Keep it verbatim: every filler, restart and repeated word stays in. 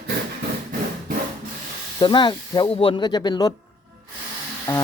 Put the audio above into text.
ส่วนมากแถวอุบลก็จะเป็นรถ